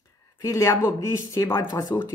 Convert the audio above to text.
Viel Lärm um nichts, jemand versucht.